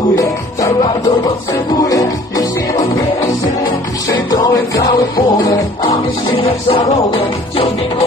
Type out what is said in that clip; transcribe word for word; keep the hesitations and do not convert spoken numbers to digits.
Tak bardzo potrzebuję, już nie opieraj się. Przy tobie cały płonę, a myśli jak szalone. Wciąż mnie.